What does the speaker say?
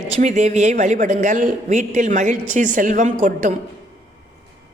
லட்சுமி தேவியை வழிபடுங்கள். வீட்டில் மகிழ்ச்சி, செல்வம் கொட்டும்.